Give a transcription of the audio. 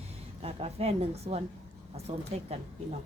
กากาแฟหนึ่งส่วนผสมใส่กันพี่น้อง